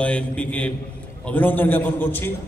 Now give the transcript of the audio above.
এমপিকে অভিনন্দন জ্ঞাপন করছি।